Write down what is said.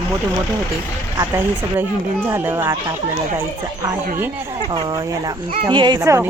मोठे मोठे होते. आता हे सगळं हिंडून झालं, आता आपल्याला जायचं आहे याला काय म्हणतात त्याला, यायचं.